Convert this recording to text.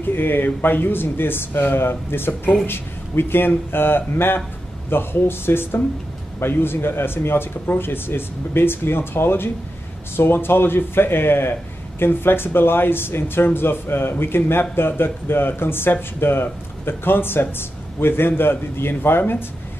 By using this approach, we can map the whole system by using a semiotic approach. It's basically ontology. So ontology can flexibilize in terms of we can map the concepts within the environment.